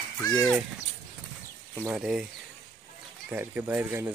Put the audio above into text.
ये हमारे घर के बाहर का।